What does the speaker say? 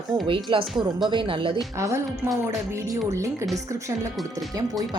Wait லாஸ்க்கும் ரொம்பவே நல்லது. அவல் உப்புமாவோட வீடியோ லிங்க் டிஸ்கிரிப்ஷனில் கொடுத்துருக்கேன், போய்.